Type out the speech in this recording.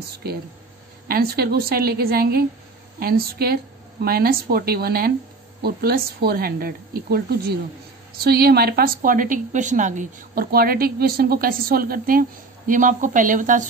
Square, n square को उस side लेके जाएंगे, n square minus 41n और plus 400 equal to 0। So ये हमारे पास क्वाड्रेटिक इक्वेशन आ गई। और क्वाड्रेटिक इक्वेशन को कैसे सोल्व करते हैं ये मैं आपको पहले बता।